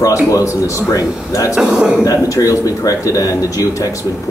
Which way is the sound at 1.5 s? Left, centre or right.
Centre.